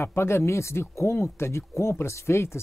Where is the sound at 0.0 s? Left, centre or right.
Left.